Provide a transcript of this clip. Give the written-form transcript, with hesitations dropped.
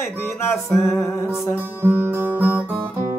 De nascença.